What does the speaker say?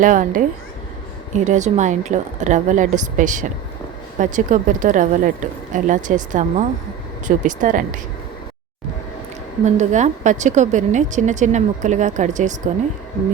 Hello అండి, ఈరోజు మా ఇంట్లో రవ్వ లడ్డు స్పెషల్. పచ్చి కొబ్బరితో రవ్వ లడ్డు ఎలా చేస్తామో చూపిస్తారండి. ముందుగా పచ్చి కొబ్బరిని చిన్న చిన్న ముక్కలుగా కట్ చేసుకొని.